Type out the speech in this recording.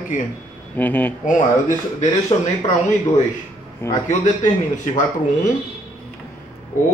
Aqui. Vamos lá, eu direcionei para 1 e 2. Aqui eu determino se vai para o 1 ou